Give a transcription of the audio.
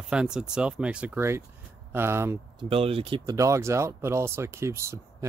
Fence itself makes a great ability to keep the dogs out, but also keeps